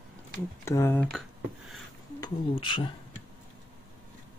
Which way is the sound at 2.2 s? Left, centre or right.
Centre.